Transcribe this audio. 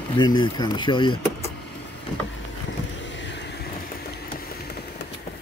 Get in there and kind of show you.